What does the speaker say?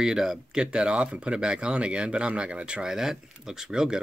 You to get that off and put it back on again, but I'm not going to try that. Looks real good.